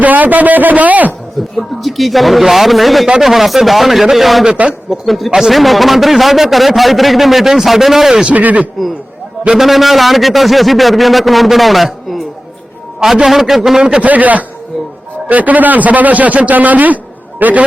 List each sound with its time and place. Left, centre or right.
0.0 s a man's voice: right
1.5 s a man's voice: centre
8.3 s a man's voice: right
9.6 s a man's voice: centre
14.0 s a man's voice: right